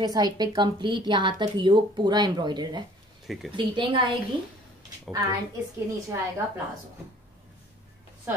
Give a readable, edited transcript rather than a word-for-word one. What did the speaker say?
Side पे complete यहाँ तक योक पूरा एम्ब्रॉयडर्ड है। ठीक है। डीटेंग आएगी एंड इसके नीचे आएगा प्लाजो।